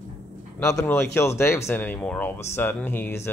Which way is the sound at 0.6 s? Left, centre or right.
Centre.